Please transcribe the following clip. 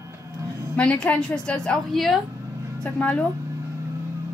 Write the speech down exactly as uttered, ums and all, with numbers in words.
Meine kleine Schwester ist auch hier. Sag mal hallo.